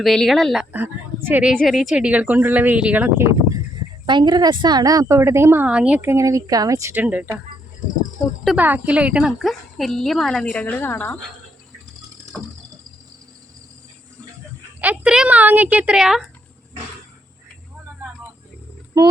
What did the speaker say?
വേലികളല്ല, ചെറിയ ചെറിയ ചെടികൾ കൊണ്ടുള്ള വേലികളൊക്കെ ആയിട്ട് ഭയങ്കര രസമാണ്. അപ്പോൾ ഇവിടെ ദേ മാങ്ങയൊക്കെ ഇങ്ങനെ വിൽക്കാൻ വെച്ചിട്ടുണ്ട് കേട്ടോ. തൊട്ട് ബാക്കിലായിട്ട് നമുക്ക് വലിയ മലനിരകൾ കാണാം. എത്രയാ മാങ്ങയ്ക്ക്? എത്രയാ?